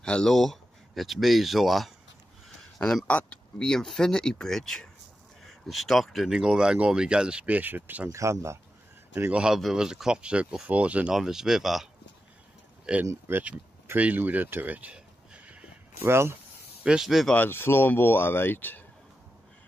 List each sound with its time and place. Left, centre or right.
0.0 s speech: centre; by 8.1 s right
8.1 s speech: right
9.3 s speech: centre
11.1 s speech: centre
13.0 s speech: right
13.9 s a sound: right
16.0 s speech: right
16.8 s speech: centre
17.5 s speech: left